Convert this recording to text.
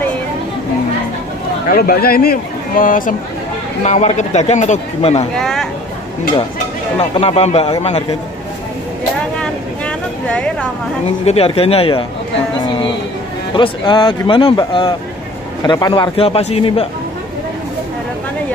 Kalau mbaknya ini nawar ke pedagang atau gimana? Enggak. Enggak. Kenapa Mbak? Emang harganya? Ya nganut bae ramah. Mengikuti harganya ya. Terus gimana Mbak? Harapan warga apa sih ini Mbak? Harapannya ya.